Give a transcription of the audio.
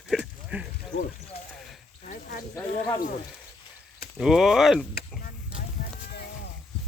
ใช้เยอะพันพุ่น โอ้ย